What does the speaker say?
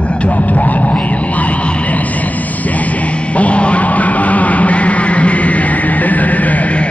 Upon me like this. Oh, come on down here.